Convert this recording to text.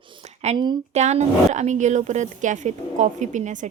आणि त्यानंतर आम्ही गेलो परत कॅफेत कॉफी पिण्यासाठी.